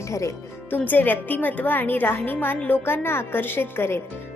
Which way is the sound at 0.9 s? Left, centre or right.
Left.